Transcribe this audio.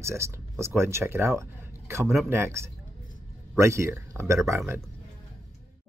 Exist. Let's go ahead and check it out. Coming up next, right here on Better Biomed.